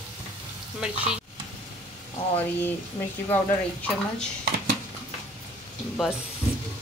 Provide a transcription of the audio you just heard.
मिर्ची और ये मिर्ची पाउडर 1 चम्मच, बस।